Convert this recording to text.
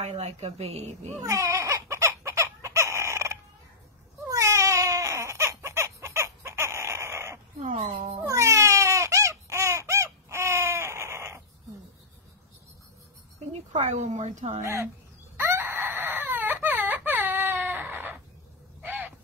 Like a baby. Aww. Can you cry one more time?